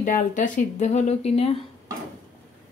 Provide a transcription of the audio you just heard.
ডালটা সিদ্ধ হলো কিনা।